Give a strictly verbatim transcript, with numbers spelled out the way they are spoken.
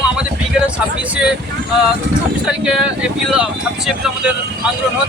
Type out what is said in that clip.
আমাদের ব্রিগেডের ছাব্বিশে ছাব্বিশ তারিখে এপ্রিল, ছাব্বিশে এপ্রিল আমাদের আন্দোলন হচ্ছে।